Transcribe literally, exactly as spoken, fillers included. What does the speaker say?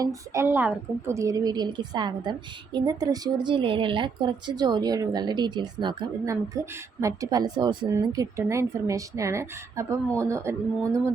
Friends, എല്ലാവർക്കും പുതിയൊരു വീഡിയോയിലേക്ക് സ്വാഗതം. ഇന്ന് തൃശ്ശൂർ ജില്ലയിലുള്ള കുറച്ച് ജോലി ഒഴിവുകളുടെ ഡീറ്റെയിൽസ് നോക്കാം. ഇത് നമുക്ക് മറ്റ് പല സോഴ്സിൽ നിന്നും കിട്ടുന്ന ഇൻഫർമേഷനാണ്. അപ്പം മൂന്ന് മൂന്ന്.